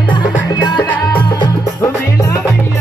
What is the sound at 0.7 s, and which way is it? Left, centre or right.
Music, centre.